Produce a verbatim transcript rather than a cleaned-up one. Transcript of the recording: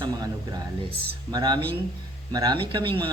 Mga Nograles. Maraming marami kaming mga